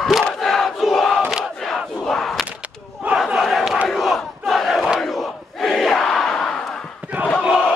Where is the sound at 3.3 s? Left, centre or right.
Centre.